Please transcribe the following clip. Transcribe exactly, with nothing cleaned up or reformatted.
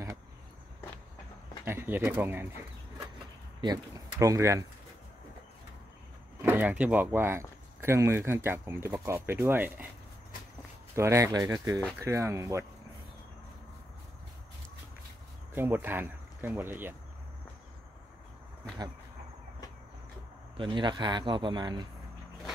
นะครับ อย่าเรียกโรงงาน เรียกโรงเรือน อย่างที่บอกว่าเครื่องมือเครื่องจักรผมจะประกอบไปด้วย ตัวแรกเลยก็คือเครื่องบด เครื่องบดถ่านเครื่องบดละเอียด นะครับ ตัวนี้ราคาก็ประมาณ